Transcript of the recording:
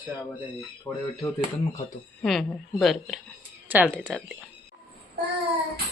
थोड्या वेळ ठेवतो तर मग खातो. बरं बरं, चालते चालते.